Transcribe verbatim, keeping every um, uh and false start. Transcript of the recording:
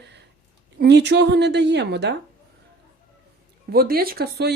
Нічого не даємо, да? Водичка, соя.